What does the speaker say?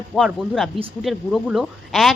পর বন্ধুরা বিস্কুটের গুঁড়োগুলো এক